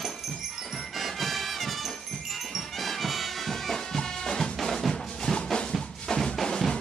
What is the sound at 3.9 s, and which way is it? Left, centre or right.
Music, centre.